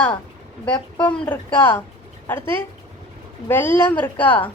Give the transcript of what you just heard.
வெப்பம் இருக்கா? அடுத்து வெள்ளம் இருக்கா?